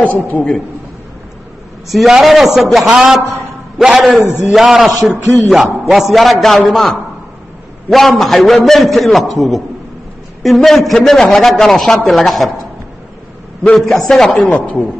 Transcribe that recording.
Usan tuugin. Siyaarada saddexaad waxaa la ziyaara shirkiya, waa siyaaro gaalnimo ah. Waa maxay? Waa meydka in la tuugo, in meydka nadar laga galo, shardi laga xirto, meydka isagaba in la tuugo.